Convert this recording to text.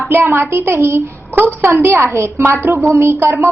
आपल्या मातीतही खूप संधी आहेत. मातृभूमी कर्म.